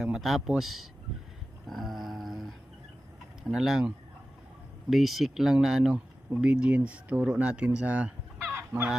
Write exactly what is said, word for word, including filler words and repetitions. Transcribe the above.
Matapos, uh, ano lang, basic lang na ano, obedience turo natin sa mga.